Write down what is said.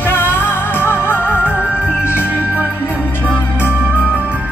到底时光流转。